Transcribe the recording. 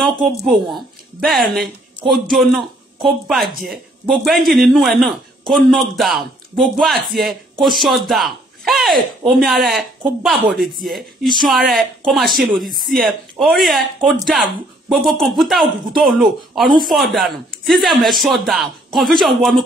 Kó bò wọ́n bẹ́ẹ̀ ni, kó jóná, kó bàjẹ́. Gbogbo ẹ́ńjìnì inú ẹ̀ náà kó knock down, gbogbo àti ẹ kó shut down. Hey! Omi ara ẹ kó gbàbọ̀dẹ̀ tiẹ̀, iṣan ara ẹ kó máa ṣe lòdì sí ẹ, orí ẹ kó dàrú, gbogbo kọ̀ǹpútà òkùnkùn tó ń lò, ọ̀run fọ́ dànù, system ẹ shut down, confusion wọnú.